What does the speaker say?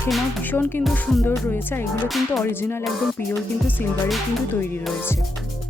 নাও, ভীষণ কিন্তু সুন্দর রয়েছে। আর এগুলো কিন্তু অরিজিনাল একদম পিওর কিন্তু সিলভারের কিন্তু তৈরি রয়েছে।